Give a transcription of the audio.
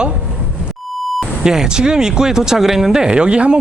예, 지금 입구에 도착을 했는데 여기 한번